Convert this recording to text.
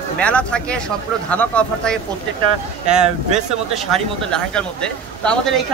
মেলা থাকে, সম্পূর্ণ ধামাকা অফার থাকে প্রত্যেকটা ড্রেসের মধ্যে, শাড়ির মধ্যে, লেহেঙ্গার মধ্যে। তো আমাদের এইখানে।